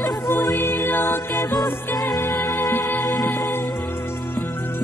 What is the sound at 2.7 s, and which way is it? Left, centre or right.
Music, left.